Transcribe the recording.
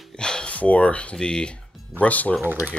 For the Rustler over here.